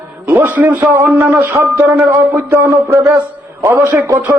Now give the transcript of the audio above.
মুসলিম সহ অন্যান্য সব ধরনের অবৈধ অনুপ্রবেশ অবশ্যই কঠোর।